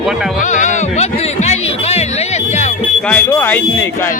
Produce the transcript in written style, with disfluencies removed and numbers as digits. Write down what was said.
પટા વટા. બધું કાંઈ કાંઈ લઈ જ જાવ. કાંઈ લો આઈ જ નહીં કાંઈ.